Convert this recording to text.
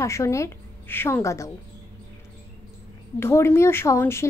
শাসনের সংজ্ঞা দাও। ধর্মীয় সহনশীল।